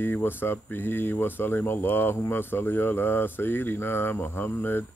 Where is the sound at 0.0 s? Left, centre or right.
Left.